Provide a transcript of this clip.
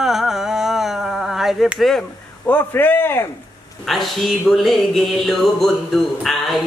হায় রে প্রেম, ও প্রেম। আসি বলে গেল বন্ধু, আই.